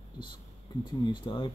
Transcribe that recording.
Just continues to open.